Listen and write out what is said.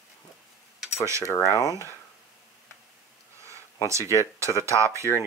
Push it around. Once you get to the top here and